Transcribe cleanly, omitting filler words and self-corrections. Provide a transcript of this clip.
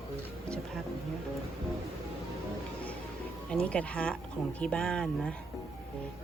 จะพับอย่างเงี้ย อันนี้กระทะของที่บ้านนะ